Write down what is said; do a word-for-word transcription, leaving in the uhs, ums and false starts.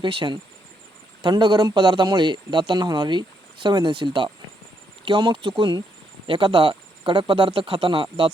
Infection, थंड गरम पदार्थामुळे दातांना होणारी संवेदनशीलता किंवा मग चुकून एखादा कडक पदार्थ खाताना दात.